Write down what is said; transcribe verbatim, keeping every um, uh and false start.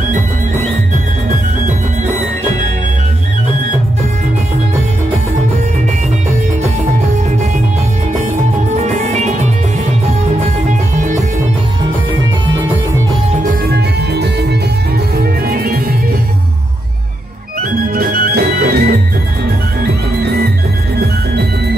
(no speech)